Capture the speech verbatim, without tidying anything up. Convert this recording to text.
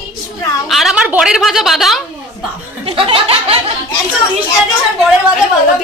আর আমার বরের ভাজা বাদাম। এত দিস না দিস আর বরের ভাজা বাদাম।